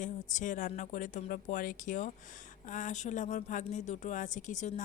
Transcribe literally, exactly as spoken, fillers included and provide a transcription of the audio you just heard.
হচ্ছে রান্না করে তোমরা পরে খেও। আসলে আমার ভাগ্নি দুটো আছে, কিছু না।